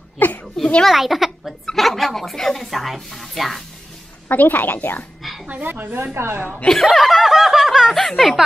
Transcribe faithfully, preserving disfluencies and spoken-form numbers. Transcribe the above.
你有没有来一段？我没有没有，我是跟那个小孩打架。好精彩的感觉哦！好尴尬哦。被。